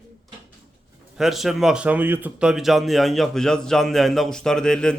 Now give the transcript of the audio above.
Perşembe akşamı YouTube'da bir canlı yayın yapacağız. Canlı yayında kuşları değerlendireceğiz.